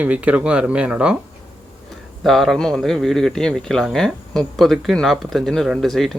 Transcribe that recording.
விற்கிறக்கும் அருமையான இடம். தாராளமாக வந்துங்க வீடு கட்டியும் விற்கலாங்க. 30க்கு 45ன்னு ரெண்டு சைட்டு.